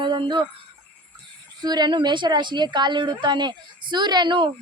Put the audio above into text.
ಸೂರ್ಯನು ಮೇಷರಾಶಿಗೆ ಕಾಲಿಡುತ್ತಾನೆ. ಸೂರ್ಯನು.